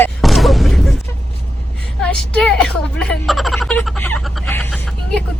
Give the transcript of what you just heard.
ಅಷ್ಟೇ, ಒಬ್ಳೆ ಹಿಂಗೆ.